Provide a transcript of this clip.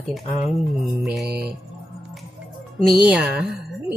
Ang Mia.